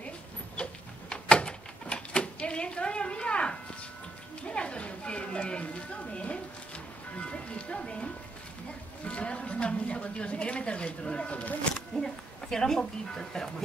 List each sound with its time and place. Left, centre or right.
0.6 s a sound: left
4.5 s a woman's voice: left
11.9 s speech: centre